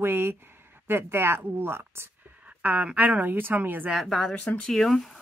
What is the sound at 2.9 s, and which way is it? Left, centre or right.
Speech, right.